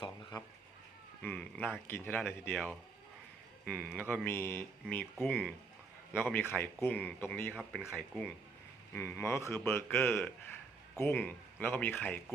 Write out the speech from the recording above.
2นะครับ น่ากินใช้ได้เลยทีเดียว แล้วก็มีกุ้ง แล้วก็มีไข่กุ้งตรงนี้ครับเป็นไข่กุ้ง มันก็คือเบอร์เกอร์ กุ้ง แล้วก็มีไข่กุ้ง